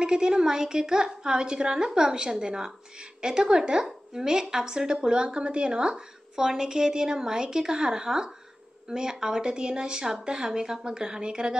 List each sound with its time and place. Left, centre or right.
0.0 s a woman's voice: centre